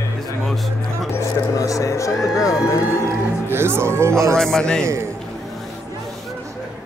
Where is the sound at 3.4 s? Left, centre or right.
Right.